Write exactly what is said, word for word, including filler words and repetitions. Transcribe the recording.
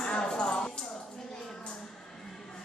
อ้าวสอง